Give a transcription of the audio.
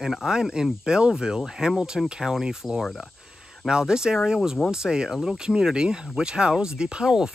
And I'm in Belleville, Hamilton County, Florida. Now, this area was once a little community which housed the Powell